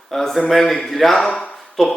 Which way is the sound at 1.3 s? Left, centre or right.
Left.